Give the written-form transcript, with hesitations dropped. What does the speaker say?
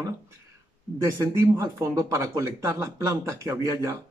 Descendimos al fondo para colectar las plantas que había allá.